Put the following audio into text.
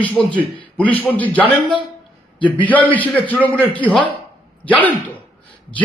Police মন্ত্রী জানেন না যে বিজয় মিছিলে তৃণমূলের কি হয়? জানেন তো?